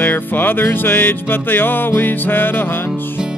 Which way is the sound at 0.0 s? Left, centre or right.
Left.